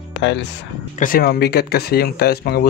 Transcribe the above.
tiles. Kasi mabigat kasi yung tiles mga boss.